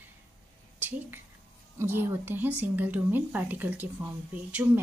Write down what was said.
ठीक, ये होते हैं single domain particle के फॉर्म पे। जो।